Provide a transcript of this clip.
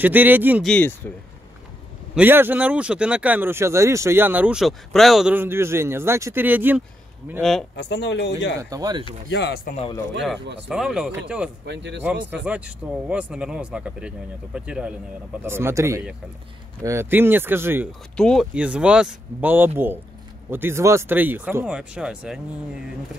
4.1 действует. Но я же нарушил, ты на камеру сейчас говоришь, что я нарушил правила дорожного движения. Знак 4.1. Останавливал я. Знаю, товарищ вас. Я останавливал. Я останавливал и хотел вам сказать, что у вас номерного знака переднего нету. Потеряли, наверное, по дороге, Смотри. Когда ехали. Ты мне скажи, кто из вас балабол? Вот из вас троих. Кто? Со мной общайся, они не